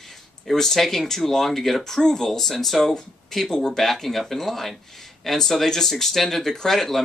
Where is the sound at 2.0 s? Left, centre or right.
Centre.